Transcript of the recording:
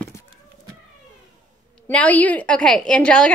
Now you, okay, Angelica.